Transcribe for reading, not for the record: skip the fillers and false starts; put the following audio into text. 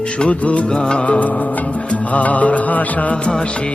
শুধু গান আর হাসাহাসি।